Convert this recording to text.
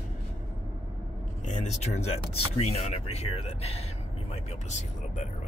And this turns that screen on over here that you might be able to see a little better.